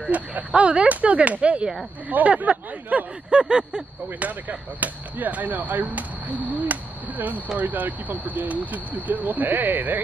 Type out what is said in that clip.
Oh, they're still gonna hit you. Oh, yeah, I know. Oh, we found a cup. Okay. Yeah, I know. I really am sorry that I keep on forgetting to get one. Hey, there.